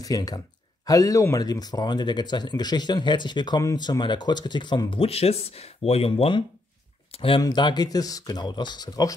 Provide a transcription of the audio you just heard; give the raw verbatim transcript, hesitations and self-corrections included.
Empfehlen kann. Hallo meine lieben Freunde der gezeichneten Geschichten, herzlich willkommen zu meiner Kurzkritik von Wytches Volume eins. Ähm, da geht es, genau das, was da drauf steht.